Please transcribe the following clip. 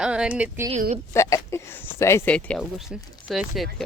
સાઈ સાઈથી આવું કરશે, સાઈ સાઈથી.